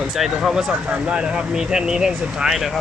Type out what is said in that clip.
สนใจโทรเข้ามาสอบถามได้นะครับ มีแท่นนี้แท่นสุดท้ายนะครับ